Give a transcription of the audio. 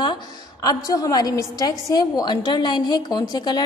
अब जो हमारी मिस्टेक्स हैं वो अंडरलाइन है, कौन से कलर।